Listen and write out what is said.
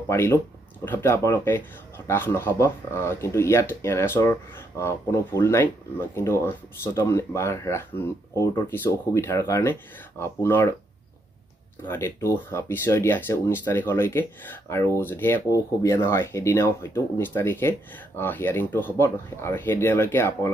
পাৰিলোঁ। তথাপিতো আপোনালোকে হতাশ নহ'ব। কিন্তু ইয়াত NIOSৰ কোনো ভুল নাই, কিন্তু উচ্চতম বা কোৰ্টৰ কিছু অসুবিধাৰ কাৰণে পুনৰ ডেটটো পিছুৱাই দিয়া হৈছে 19 তাৰিখলৈকে। আৰু যদিহে একো অসুবিধা নহয়, সেইদিনাও হয়তো 19 তাৰিখে হিয়াৰিংটো হ'ব আৰু সেইদিনালৈকে আপোনালোকে।